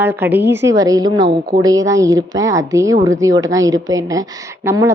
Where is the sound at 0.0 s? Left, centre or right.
Centre.